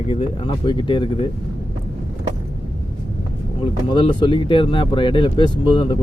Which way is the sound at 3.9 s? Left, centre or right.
Left.